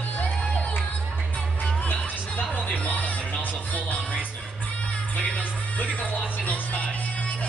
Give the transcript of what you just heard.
Not only a model, but an also full-on racer. Look at those. Look at the watts in those thighs.